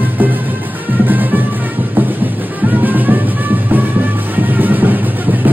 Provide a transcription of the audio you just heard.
(no speech)